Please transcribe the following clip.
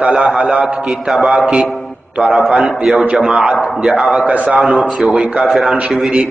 تعالی هلاک کی، تباه کی، طرفا یو جماعت د هغه کسانو چې هغوی کافران شوي دي.